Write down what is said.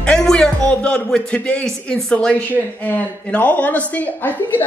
And we are all done with today's installation, and in all honesty, I think it